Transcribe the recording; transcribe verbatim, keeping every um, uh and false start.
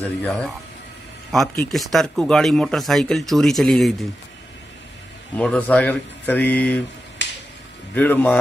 जरिया है। आपकी किस तारीख को गाड़ी मोटरसाइकिल चोरी चली गई थी? मोटरसाइकिल करीब डेढ़ माह।